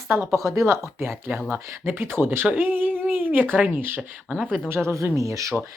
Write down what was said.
Встала, походила, опять лягла. Не підходить, що як раніше. Вона, видно, вже розуміє, що.